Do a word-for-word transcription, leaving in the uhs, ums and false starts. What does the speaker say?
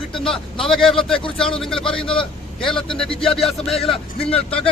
കിട്ടുന്ന നവകേരളത്തെ കുറിച്ചാണോ നിങ്ങൾ പറയുന്നത്? കേരളത്തിന്റെ വിദ്യാഭ്യാസ മേഖല നിങ്ങൾ തകർ.